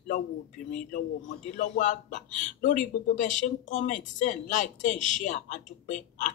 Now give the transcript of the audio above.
Lọ́wọ́ obìnrin, lọ́wọ́ ọmọdé, lọ́wọ́ àgbà, lórí gbogbo bẹ́ẹ̀ ṣe ń comment, ten like, ten share, àdúpẹ́.